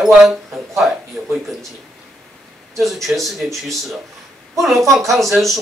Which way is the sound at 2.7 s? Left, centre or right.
Centre.